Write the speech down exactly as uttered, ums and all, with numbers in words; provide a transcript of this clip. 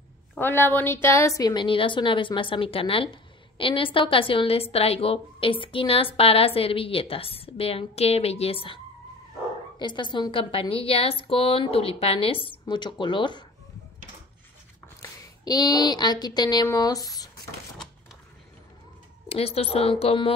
Hola bonitas, bienvenidas una vez más a mi canal. En esta ocasión les traigo esquinas para servilletas. Vean qué belleza. Estas son campanillas con tulipanes, mucho color. Y aquí tenemos, estos son como